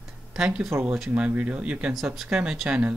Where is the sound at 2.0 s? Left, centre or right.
Centre.